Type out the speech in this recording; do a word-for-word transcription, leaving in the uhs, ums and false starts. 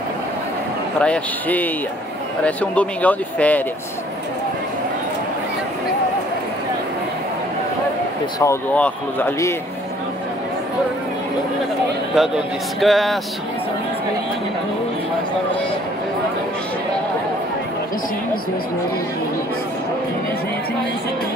Praia cheia, parece um domingão de férias. Pessoal do óculos ali, dando um descanso.